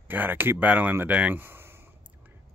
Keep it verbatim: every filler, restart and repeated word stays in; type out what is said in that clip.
God, I keep battling the dang.